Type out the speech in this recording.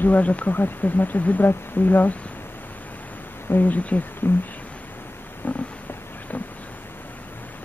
Że kochać to znaczy wybrać swój los, swoje życie z kimś. No, tak zresztą po co?